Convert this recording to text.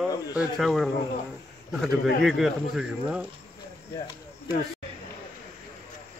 Ttɛawaneɣ, nxeddem dagi Xmis Lǧemɛa.